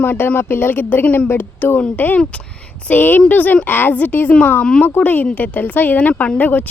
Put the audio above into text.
మా పిల్లలకి ఇద్దరికి నేను పెడుతూ ఉంటే same to same as it is మా అమ్మ కూడా ఇంతే తెలుసా. ఏదైనా పండగ.